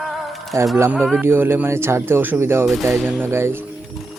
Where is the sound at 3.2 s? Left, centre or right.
Right.